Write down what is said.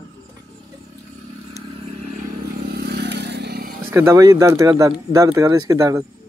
इसके दवाई दर्द कर, दर्द कर इसके दर्द।